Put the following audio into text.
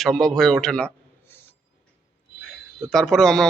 সম্ভব হয়ে ওঠে না। তো তারপরেও আমরা।